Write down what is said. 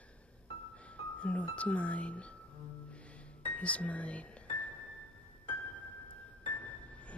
And what's mine is mine.